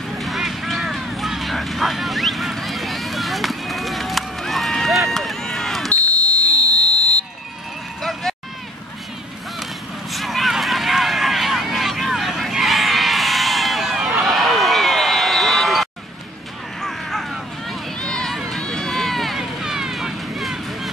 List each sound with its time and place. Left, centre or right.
0.2 s vehicle: centre
5.1 s run: centre
5.9 s smoke detector: centre
7.0 s vehicle: centre
8.0 s run: centre
10.1 s a sound: centre
16.8 s run: centre